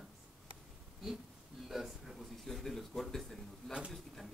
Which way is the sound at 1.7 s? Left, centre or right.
Centre.